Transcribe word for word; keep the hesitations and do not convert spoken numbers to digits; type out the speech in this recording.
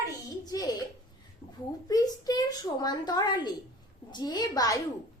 যে ভূপৃষ্ঠের সমান্তরালে যে বায়ু।